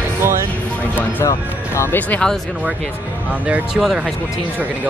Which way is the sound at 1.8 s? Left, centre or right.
Left.